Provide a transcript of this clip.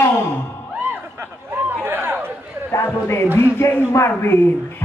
Tato de DJ Marvin.